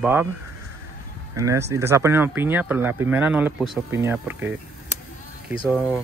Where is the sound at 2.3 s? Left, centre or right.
Right.